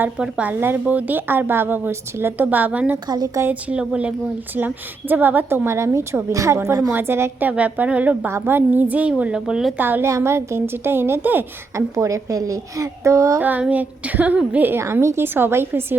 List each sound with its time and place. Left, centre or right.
0.2 s a woman's voice: centre
0.6 s a woman's voice: right
4.5 s a woman's voice: right
5.6 s a woman's voice: right
8.3 s a woman's voice: right; by 9.6 s centre
9.7 s a woman's voice: right
10.0 s a woman's voice: right
11.9 s speech: right
13.4 s a woman's voice: right
15.0 s a woman's voice: right